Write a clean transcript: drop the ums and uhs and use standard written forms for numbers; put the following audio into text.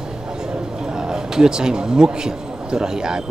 यो चाहिँ मुख्य त्यो रहिआएको।